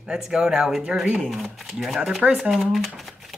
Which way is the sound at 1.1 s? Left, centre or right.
Centre.